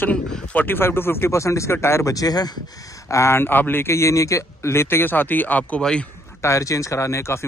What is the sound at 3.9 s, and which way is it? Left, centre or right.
Speech, left.